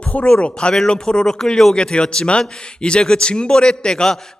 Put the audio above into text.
바벨론 포로로 끌려오게 되었지만 이제 그 징벌의 때가